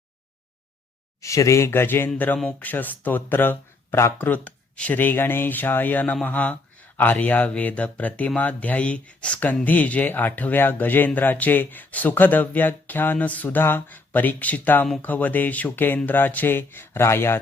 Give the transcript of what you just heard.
श्री गजेंद्र मोक्ष स्तोत्र प्राकृत. श्री गणेशाय नमः. आर्या वेद प्रतिमाध्यायी स्कंधी जे आठव्या गजेंद्राचे सुखद व्याख्यान सुधा परीक्षिता मुखवदे शुकेंद्राचे राया.